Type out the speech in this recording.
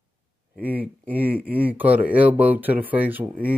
He caught an elbow to the face.